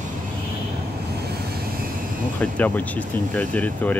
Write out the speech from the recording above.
Ну, хотя бы чистенькая территория.